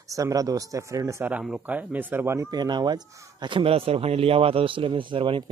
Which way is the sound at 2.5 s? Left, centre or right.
Right.